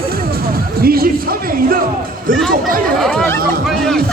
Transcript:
23회 2등. 너무 좀 빨리 해놨잖아.